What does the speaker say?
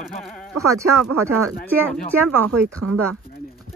不好挑，不好挑，肩膀会疼的。